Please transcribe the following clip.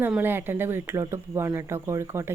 നമ്മൾ ഏട്ടന്റെ വീട്ടിലോട്ട് പോവാണ് കേട്ടോ, കോഴിക്കോട്ടേക്ക്.